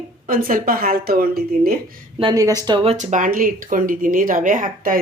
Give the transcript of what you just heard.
ಒಂದು ಸ್ವಲ್ಪ ಹಾಲು ತೊಗೊಂಡಿದ್ದೀನಿ. ನಾನೀಗ ಸ್ಟವ್ ಹಚ್ಚಿ ಬಾಣಲಿ ಇಟ್ಕೊಂಡಿದ್ದೀನಿ. ರವೆ ಹಾಕ್ತಾ.